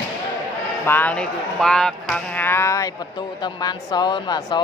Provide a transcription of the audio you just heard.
បាល់នេះគឺបាល់ខឹងហើយ បន្ទុទៅបាន0បាទ0។